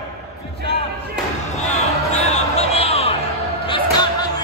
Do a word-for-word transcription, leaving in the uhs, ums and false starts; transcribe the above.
Good job. Oh, come on. That's not how we